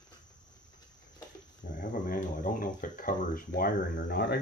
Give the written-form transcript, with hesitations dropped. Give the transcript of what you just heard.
I have a manual. I don't know if it covers wiring or not. I